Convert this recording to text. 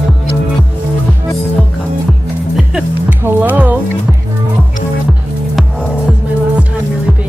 So comfy. Hello. This is my last time really being